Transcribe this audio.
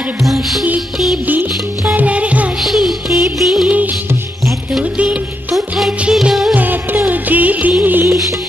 বাঁশিতে বিষ, কালার হাসিতে বিষ, এতদিন কোথায় ছিল এত যে বিষ।